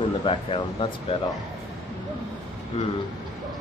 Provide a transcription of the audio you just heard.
In the background, that's better.